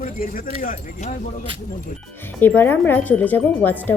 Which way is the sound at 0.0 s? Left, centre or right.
Left.